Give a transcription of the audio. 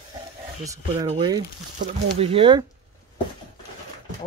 Just put that away. Let's put them over here.